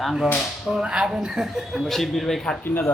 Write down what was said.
আঙ্গ শিবির ভাই খাট কিনা।